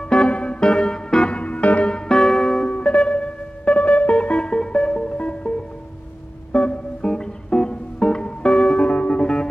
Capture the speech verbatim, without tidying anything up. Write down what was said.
(no speech)